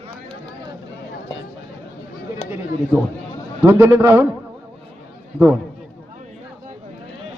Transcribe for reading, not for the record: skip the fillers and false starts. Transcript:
दिले, दिले, दिले, दोन दोन दिले ना राहुल, दोन.